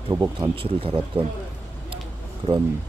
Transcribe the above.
교복 단추를 달았던 그런.